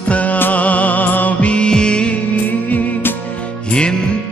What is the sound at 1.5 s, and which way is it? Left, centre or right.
Music, left.